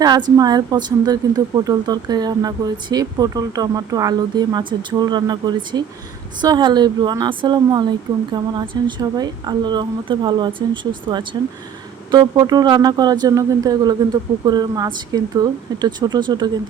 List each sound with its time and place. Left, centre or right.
0.0 s speech: centre